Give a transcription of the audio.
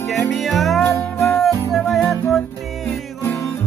Que mi alma se vaya contigo.